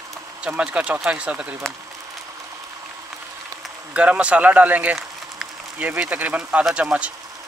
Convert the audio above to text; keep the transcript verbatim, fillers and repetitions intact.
चम्मच का चौथा हिस्सा तकरीबन। गरम मसाला डालेंगे, ये भी तकरीबन आधा चम्मच।